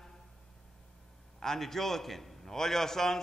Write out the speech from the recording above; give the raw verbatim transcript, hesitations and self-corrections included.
and Joachim, and all your sons.